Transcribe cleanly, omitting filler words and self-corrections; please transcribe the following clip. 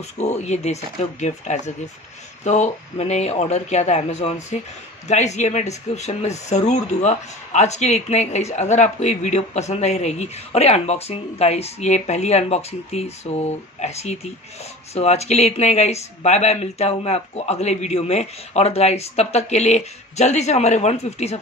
उसको ये दे सकते हो gift, as a gift. तो मैंने ऑर्डर किया था अमेज़ोन से गाइस, ये मैं डिस्क्रिप्शन में ज़रूर दूंगा। आज के लिए इतना ही गाइस। अगर आपको ये वीडियो पसंद आई रहेगी और ये अनबॉक्सिंग गाइस, ये पहली अनबॉक्सिंग थी, सो ऐसी ही थी। सो आज के लिए इतना ही guys, bye bye. मिलता हूँ मैं आपको अगले वीडियो में। और गाइस तब तक के लिए जल्दी से हमारे 150।